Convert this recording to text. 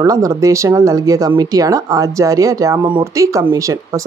നിർദ്ദേശങ്ങൾ നൽകിയ കമ്മിറ്റിയാണ് ആചാര്യ രാമമൂർത്തി കമ്മീഷൻ. അപ്പോൾ